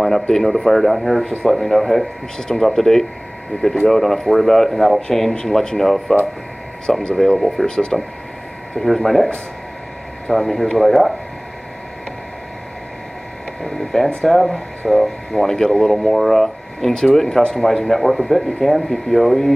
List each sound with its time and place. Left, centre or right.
0.3 s speech: centre
5.3 s speech: centre
7.2 s speech: centre
7.6 s speech: centre
8.8 s speech: centre
10.4 s speech: centre
13.7 s speech: centre
15.3 s speech: centre